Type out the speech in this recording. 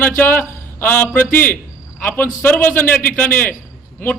प्रती आपण सर्वजण या ठिकाणी. मोठ्या.